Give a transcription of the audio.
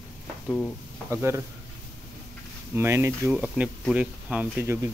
तो अगर मैंने जो अपने पूरे फार्म पे जो भी।